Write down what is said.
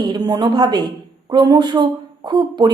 মনোভাবে ক্রমশ খুব।